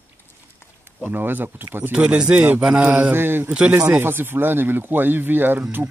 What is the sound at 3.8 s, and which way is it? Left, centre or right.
Speech, right.